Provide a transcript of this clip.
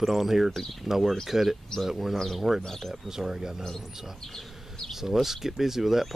Put on here to know where to cut it, but we're not going to worry about that because I already got another one. So let's get busy with that.